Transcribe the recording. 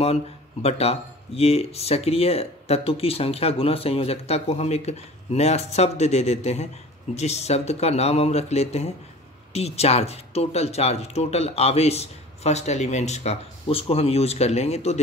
बटा ये सक्रिय तत्व की संख्या गुना संयोजकता को हम एक नया शब्द दे देते हैं, जिस शब्द का नाम हम रख लेते हैं T charge, total charge, total आवेश फर्स्ट एलिमेंट्स का, उसको हम यूज कर लेंगे। तो।